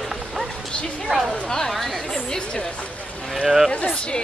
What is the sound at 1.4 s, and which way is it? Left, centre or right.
Speech, centre.